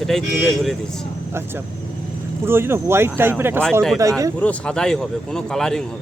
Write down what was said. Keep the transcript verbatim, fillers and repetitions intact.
সেটাই তুলে ধরে দিচ্ছি। আচ্ছা, পুরো ওই জন্য হোয়াইট টাইপের একটা স্বর্গ টাইপের, পুরো সাদাই হবে, কোনো কালারিং হবে।